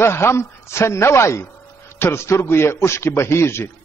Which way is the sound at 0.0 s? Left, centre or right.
Left.